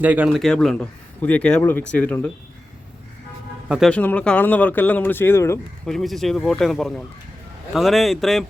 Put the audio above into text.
ഇതായി കാണുന്ന കേബിൾ ഉണ്ടോ, പുതിയ കേബിൾ ഫിക്സ് ചെയ്തിട്ടുണ്ട്. അത്യാവശ്യം നമ്മൾ കാണുന്ന വർക്കെല്ലാം നമ്മൾ ചെയ്ത് വിടും, ഒരുമിച്ച് ചെയ്ത് പോട്ടെ എന്ന് പറഞ്ഞുകൊണ്ട്. അങ്ങനെ ഇത്രയും.